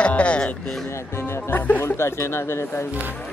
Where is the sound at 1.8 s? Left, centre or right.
Left.